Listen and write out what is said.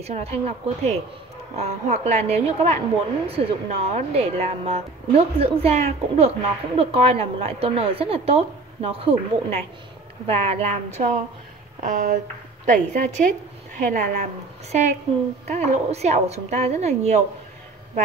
Cho nó thanh lọc cơ thể. Hoặc là nếu như các bạn muốn sử dụng nó để làm nước dưỡng da cũng được, nó cũng được coi là một loại toner rất là tốt. Nó khử mụn này và làm cho tẩy da chết hay là làm se các cái lỗ sẹo của chúng ta rất là nhiều. Và